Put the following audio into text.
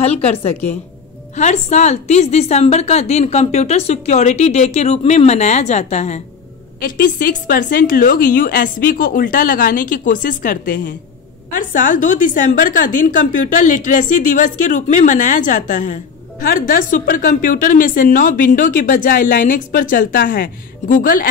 हल कर सके। हर साल 30 दिसंबर का दिन computer security day के रूप में मनाया जाता है। 86% लोग USB को उल्टा लगाने की कोशिश करते हैं। हर साल 2 दिसंबर का दिन कंप्यूटर लिटरेसी दिवस के रूप में मनाया जाता है। हर 10 सुपर कंप्यूटर में से 9 विंडो के बजाय लाइनक्स पर चलता है। गूगल।